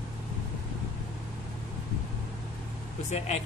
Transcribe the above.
उसे।